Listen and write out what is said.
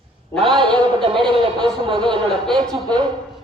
நான் ஏகப்பட்ட மேடைகளில் பேசும்போது என்னோட பேச்சுக்கு